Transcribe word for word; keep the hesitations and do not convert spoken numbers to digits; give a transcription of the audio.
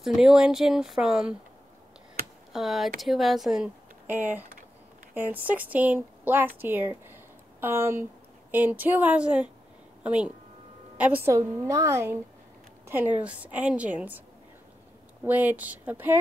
The new engine from uh, two thousand sixteen, last year. Um, in two thousand, I mean, episode nine, Tenderless Engines, which apparently.